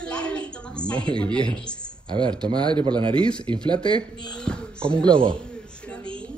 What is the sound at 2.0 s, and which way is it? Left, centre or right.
Speech, centre.